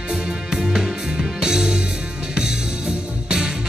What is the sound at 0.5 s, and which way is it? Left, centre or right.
Music, centre.